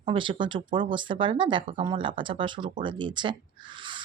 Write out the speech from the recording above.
ও বেশিক্ষণ চুপ করে বসতে পারে না, দেখো কেমন লাফাচাপা শুরু করে দিয়েছে।